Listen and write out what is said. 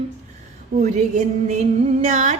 ഉരുകി നിന്നാ.